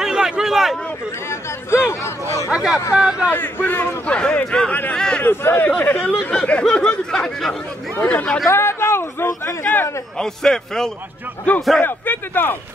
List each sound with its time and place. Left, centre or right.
0.0 s a sound: centre
1.7 s a man's voice: left
2.5 s speech: centre
3.3 s a man's voice: left
4.1 s speech: centre
4.6 s a man's voice: left
4.9 s a sound: centre
5.2 s a man's voice: left
5.8 s speech: left; by 7.5 s centre
8.0 s speech: left
8.5 s a man's voice: left
10.1 s speech: centre
11.8 s a man's voice: left